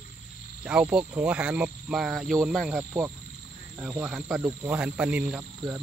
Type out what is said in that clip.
จะเอาพวกหัวอาหารมาโยนมั่งครับ พวก หัวอาหารปลาดุกหัวอาหารปลานิลครับเผื่อ